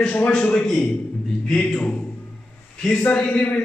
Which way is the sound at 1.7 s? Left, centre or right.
Left.